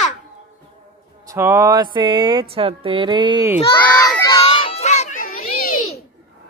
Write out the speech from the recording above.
छ से छतरी। छ से छतरी।